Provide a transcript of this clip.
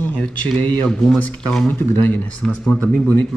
Eu tirei algumas que estavam muito grandes, né? São umas plantas bem bonitas.